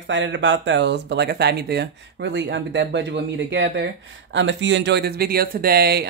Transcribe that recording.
Excited about those, but like I said, I need to really get that budget with me together. If you enjoyed this video today,